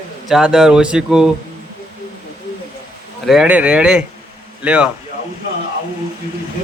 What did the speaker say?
ચાદર, ઓશીકું રેડે રેડે લ્યો.